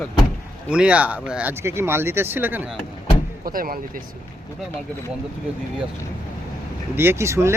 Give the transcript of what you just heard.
উনি আজকে কি মাল দিতে এসেছিল এখানে? হ্যাঁ। কোথায় মাল দিতে এসেছিল? টোটাল মার্কেটে বন্ধ থেকে দিয়ে দিয়ে আসছিল। দিয়ে কি শুনলেন?